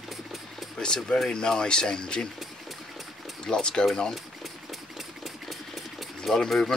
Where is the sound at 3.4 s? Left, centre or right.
Left.